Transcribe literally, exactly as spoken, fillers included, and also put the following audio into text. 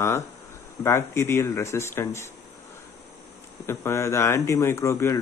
Bacterial resistance. இப்போ the antimicrobial.